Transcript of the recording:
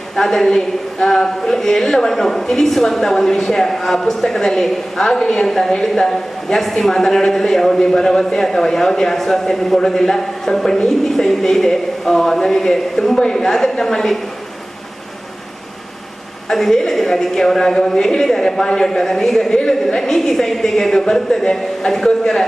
ಅದರಲ್ಲಿ ಎಲ್ಲವನ್ನು ತಿಳಿಸುವಂಥ ಒಂದು ವಿಷಯ ಆ ಪುಸ್ತಕದಲ್ಲಿ ಆಗಲಿ ಅಂತ ಹೇಳ್ತಾ ಜಾಸ್ತಿ ಮಾತನಾಡೋದಿಲ್ಲ. ಯಾವುದೇ ಭರವಸೆ ಅಥವಾ ಯಾವುದೇ ಆಶ್ವಾಸನೆ ಕೊಡೋದಿಲ್ಲ. ಸ್ವಲ್ಪ ನೀತಿ ಸಂಹಿತೆ ಇದೆ, ನಮಗೆ ತುಂಬ ಇಲ್ಲ, ಆದರೆ ನಮ್ಮಲ್ಲಿ ಅದು ಹೇಳುದಿಲ್ಲ. ಅದಕ್ಕೆ ಅವರು ಆಗ ಒಂದು ಹೇಳಿದ್ದಾರೆ ಬಾಲ್ಯೊಟ್ಟು, ಅದನ್ನು ಈಗ ಹೇಳುದಿಲ್ಲ. ನೀತಿ ಸಂಹಿತೆಗೆ ಅದು ಬರ್ತದೆ, ಅದಕ್ಕೋಸ್ಕರ.